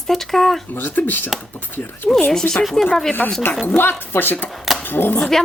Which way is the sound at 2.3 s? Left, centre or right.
Centre.